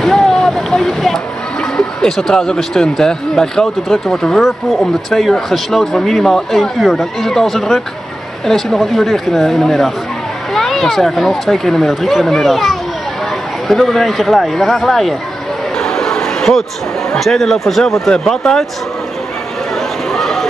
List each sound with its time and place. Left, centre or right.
0.0 s speech: centre
15.8 s a sound: centre
17.2 s speech: centre
20.1 s run: centre